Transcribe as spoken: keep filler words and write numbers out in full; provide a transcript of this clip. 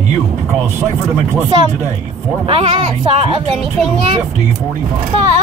You call Seifert and McCluskey So, today. I haven't thought of anything yet. fifty forty-five. But